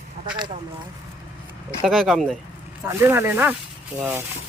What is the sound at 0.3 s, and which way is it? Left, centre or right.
Speech, centre.